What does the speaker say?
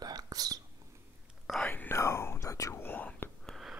Relax. I know that you want.